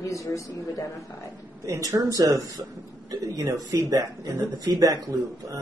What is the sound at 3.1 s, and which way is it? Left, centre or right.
Speech, right.